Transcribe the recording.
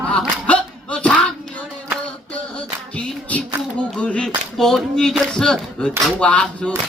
작년에 먹던 김치국을 못 잊어서 또 와서.